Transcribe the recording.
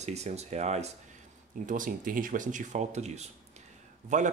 R$ 600. Então, assim, tem gente que vai sentir falta disso. Vale a